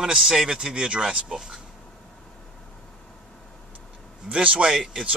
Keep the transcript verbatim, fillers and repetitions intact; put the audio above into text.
Gonna save it to the address book. This way, it's